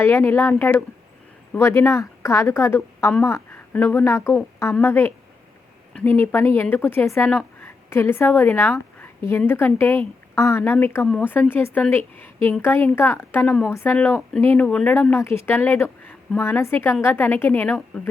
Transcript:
కళ్యాణ్ ఇలా అంటాడు, వదిన కాదు కాదు అమ్మ, నువ్వు నాకు అమ్మవే. నేను ఈ పని ఎందుకు చేశానో తెలుసా వదినా? ఎందుకంటే ఆ అనామిక మోసం చేస్తుంది. ఇంకా ఇంకా తన మోసంలో నేను ఉండడం నాకు ఇష్టం లేదు. మానసికంగా తనకి నేను.